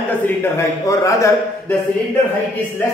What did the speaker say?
The cylinder height, or rather the cylinder height is less.